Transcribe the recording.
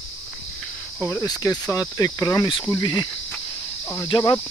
और इसके साथ एक प्राइमरी स्कूल भी है। जब आप